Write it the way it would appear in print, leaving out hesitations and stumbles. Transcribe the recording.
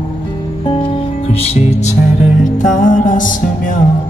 글씨체를 따라 쓰며.